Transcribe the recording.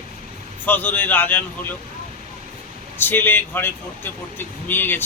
ফজরের আজান হলো, ছেলে ঘরে পড়তে পড়তে ঘুমিয়ে গেছে।